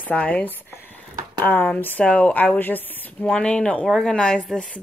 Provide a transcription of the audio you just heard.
Size. So I was just wanting to organize this.